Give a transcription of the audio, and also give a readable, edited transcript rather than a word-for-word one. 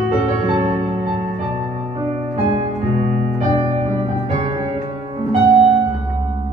(no speech)